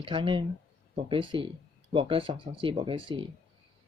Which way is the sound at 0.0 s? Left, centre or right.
Right.